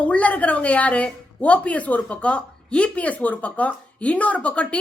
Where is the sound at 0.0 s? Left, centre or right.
Left.